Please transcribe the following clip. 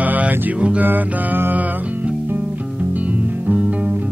Wanjye i Buganda.